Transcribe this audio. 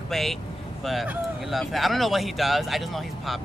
Clickbait, but we love him. I don't know what he does. I just know he's popping.